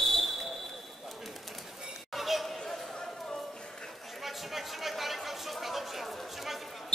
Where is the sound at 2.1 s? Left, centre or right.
Centre.